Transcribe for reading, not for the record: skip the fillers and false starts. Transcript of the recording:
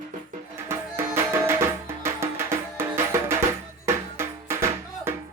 (no speech)